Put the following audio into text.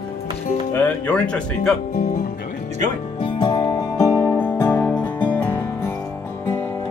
You're interested. Go. I'm going. He's going.